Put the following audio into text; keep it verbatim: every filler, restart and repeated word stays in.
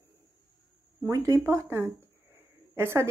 Muito importante. Essa